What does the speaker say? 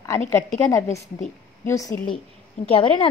అని గట్టిగా నవ్వేసింది. You silly, ఇంకెవరైనా.